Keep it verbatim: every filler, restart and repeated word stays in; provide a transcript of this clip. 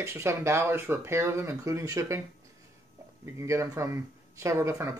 Six or seven dollars for a pair of them, including shipping. You can get them from several different.